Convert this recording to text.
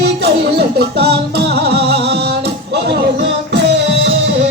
கையில் எடுத்தால் மானே.